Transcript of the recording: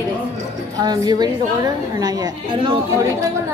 You ready to order or not yet? I don't know.